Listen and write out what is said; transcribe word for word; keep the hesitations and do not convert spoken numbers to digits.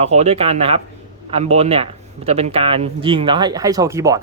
โค้ดด้วยกันนะครับ อันบนเนี่ยมันจะเป็นการยิงแล้วให้ให้โชว์คีย์บอร์ด